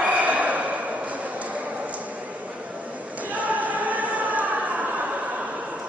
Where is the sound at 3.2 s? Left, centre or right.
Right.